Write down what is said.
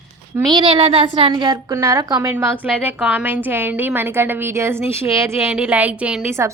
మీరు ఎలా దసరాని జరుపుకున్నారో కామెంట్ బాక్స్లో అయితే కామెంట్ చేయండి. మనకంటే వీడియోస్ని షేర్ చేయండి, లైక్ చేయండి.